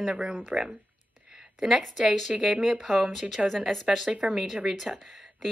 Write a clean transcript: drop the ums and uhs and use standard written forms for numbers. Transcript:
In the room brim. The next day, she gave me a poem she'd chosen especially for me to read to the